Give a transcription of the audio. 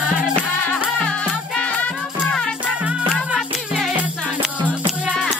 अब तिमीले सानो कुरा।